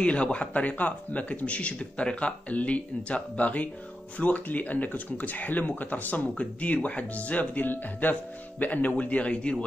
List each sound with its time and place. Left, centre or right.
0.0 s a man's voice: left